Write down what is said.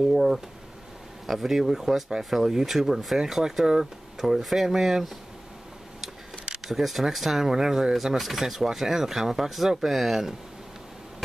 Or a video request by a fellow YouTuber and fan collector, Tori the Fan Man. So I guess till next time, whenever there is, I'm Thanks for watching, and the comment box is open.